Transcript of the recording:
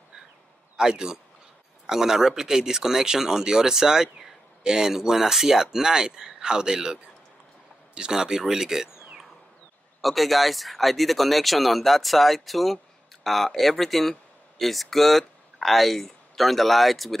I do. I'm gonna replicate this connection on the other side, and when I see at night how they look, it's gonna be really good. Okay guys, I did the connection on that side too. Everything is good. I turned the lights with